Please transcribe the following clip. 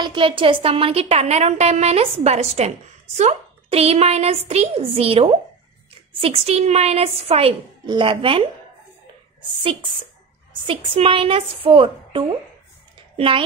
Calculate చేస్తాం మనకి turn around time minus burst time. So 3 minus 3 0, 16 minus 5 11, 6 6 minus 4 2, 9.